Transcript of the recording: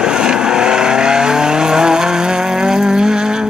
(no speech)